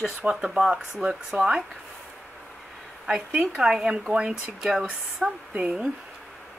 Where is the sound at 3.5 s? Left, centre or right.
Centre.